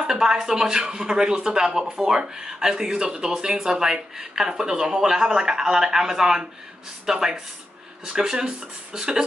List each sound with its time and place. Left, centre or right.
0.0 s speech: centre